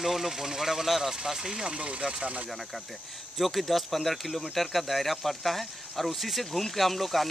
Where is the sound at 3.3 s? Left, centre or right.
Centre.